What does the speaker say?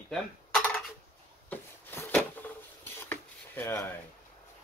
Them. Okay.